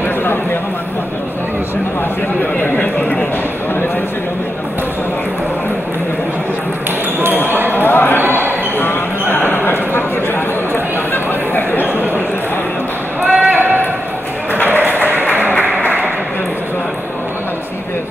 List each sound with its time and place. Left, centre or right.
2.6 s a sound: left
7.2 s basketball bounce: right
7.7 s basketball bounce: left
8.2 s basketball bounce: right
8.7 s basketball bounce: left
11.5 s chatter: left
13.2 s a sound: centre
14.7 s a sound: right
15.7 s applause: left